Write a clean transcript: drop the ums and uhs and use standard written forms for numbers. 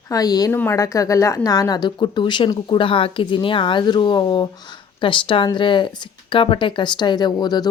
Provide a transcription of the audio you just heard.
ಏನು ಮಾಡೋಕ್ಕಾಗಲ್ಲ. ನಾನು ಅದಕ್ಕೂ ಟ್ಯೂಷನ್ಗೂ ಕೂಡ ಹಾಕಿದ್ದೀನಿ. ಆದರೂ ಕಷ್ಟ ಅಂದರೆ ಸಿಕ್ಕಾಪಟ್ಟೆ ಕಷ್ಟ ಇದೆ ಓದೋದು.